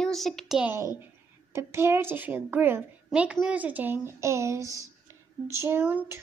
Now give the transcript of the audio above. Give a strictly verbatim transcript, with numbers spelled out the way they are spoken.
Music Day. Prepare to feel groove. Make Music Day is June.